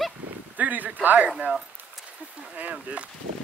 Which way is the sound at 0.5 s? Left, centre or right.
Right.